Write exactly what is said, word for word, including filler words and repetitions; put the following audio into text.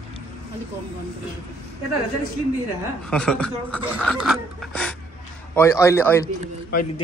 अलिक कम गर्नु पर्यो। यता चाहिँ स्लिम देखिरह। अहिले अहिले अहिले। अहिले।